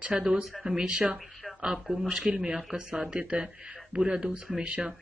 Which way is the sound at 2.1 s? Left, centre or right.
Centre.